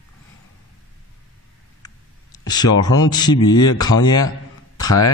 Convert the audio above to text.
小横起笔康年，台。